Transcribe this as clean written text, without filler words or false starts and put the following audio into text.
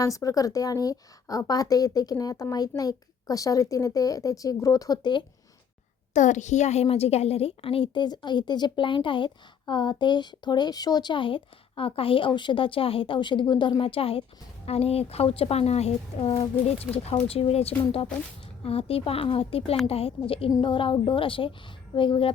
Transfer करते आणि पाहते येते की नाही. आता माहीत नाही कशा रीतीने ते त्याची ग्रोथ होते. तर ही आहे माझी गॅलरी आणि इथे जे प्लांट आहेत ते थोडे शोचे आहेत, काही औषधाचे आहेत, औषधी गुणधर्माचे आहेत आणि खाऊचे पानं आहेत, विड्याची म्हणजे खाऊची विड्याची म्हणतो आपण, ती प्लांट आहेत. म्हणजे इनडोअर आउटडोअर असे वेगवेगळ्या.